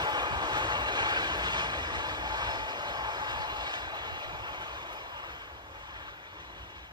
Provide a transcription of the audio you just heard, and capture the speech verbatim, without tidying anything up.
(no speech)